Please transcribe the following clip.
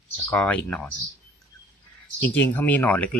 แล้วก็อีกหน่อหนึ่ง จริงๆเขามีหน่อเล็ก